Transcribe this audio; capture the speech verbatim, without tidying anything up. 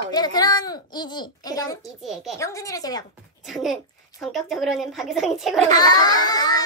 그래서 그런 이지 그런 이지에게 영준이를 제외하고 저는 성격적으로는 박유성이 최고라고 생각하고요.